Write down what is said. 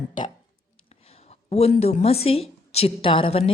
ಒಂದು ಮಸಿ ಚಿತ್ತಾರವನ್ನೇ.